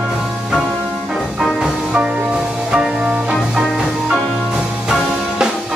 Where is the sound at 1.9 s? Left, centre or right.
Right.